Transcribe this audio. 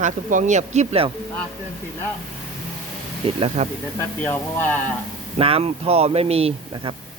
หาสมปองเงียบกิ๊บแล้ว อ่ะเครื่องติดแล้ว ติดแล้วครับ ติดได้แป๊บเดียวเพราะว่า น้ำท่อไม่มีนะครับ